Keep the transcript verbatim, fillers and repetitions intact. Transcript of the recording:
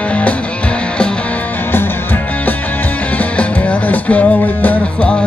And this girl, we've been falling.